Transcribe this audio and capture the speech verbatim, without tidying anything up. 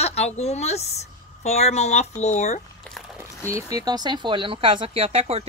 Algumas formam a flor e ficam sem folha. No caso aqui eu até cortei.